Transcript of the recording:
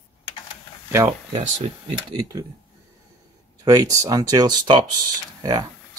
Yeah, yes, it waits until stops. Yeah.